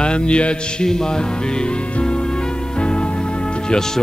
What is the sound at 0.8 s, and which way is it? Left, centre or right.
Music, centre.